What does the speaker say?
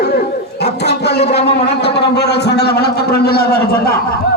అక్కంపల్లి గ్రామం, అనంతపురం రూరల్ మండలం, అనంతపురం జిల్లా వారి జత.